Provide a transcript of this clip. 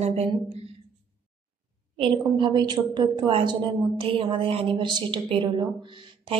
জানাবেন। এরকমভাবেই ছোট্ট একটু আয়োজনের মধ্যেই আমাদের অ্যানিভার্সারিটা পেরোলো।